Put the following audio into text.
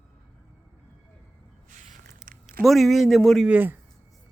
머리 위에 있네, 머리 위에.